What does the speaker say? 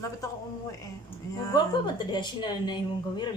Lapit ako umuwi eh. Ayan. Magwapa man ta diha siya na imong kamera.